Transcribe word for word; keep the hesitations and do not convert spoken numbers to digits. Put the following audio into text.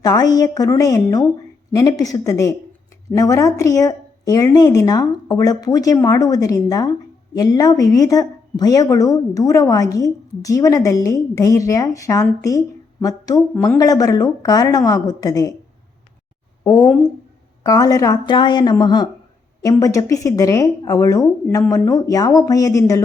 ತಾಯಿಯ ಕರುಣೆಯನ್ನು ನೆನಪಿಸುತ್ತದೆ. ನವರಾತ್ರಿಯ ಏಳನೇ ದಿನ ಅವಳ ಪೂಜೆ ಮಾಡುವುದರಿಂದ ಎಲ್ಲ ವಿವಿಧ ಭಯಗಳು ದೂರವಾಗಿ ಜೀವನದಲ್ಲಿ ಧೈರ್ಯ, ಶಾಂತಿ ಮತ್ತು ಮಂಗಳ ಬರಲು ಕಾರಣವಾಗುತ್ತದೆ. ಓಂ ಕಾಲರಾತ್ರಾಯ ನಮಃ ಎಂಬ ಜಪಿಸಿದರೆ ಅವಳು ನಮ್ಮನ್ನು ಯಾವ ಭಯದಿಂದಲೂ.